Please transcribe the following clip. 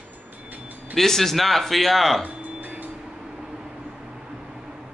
This is not for y'all.